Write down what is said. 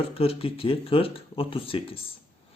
42, 40, 38.